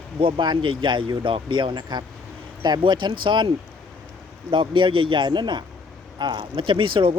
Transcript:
บัวบานใหญ่ ๆ อยู่ดอกเดียวนะครับ แต่บัวชั้นซ้อน ดอกเดียวใหญ่ ๆ นั่นน่ะ มันจะมีสโลป